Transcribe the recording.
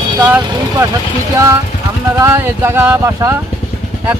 তার দুই পাশের থেকে আপনারা এই জায়গা বাসা এক।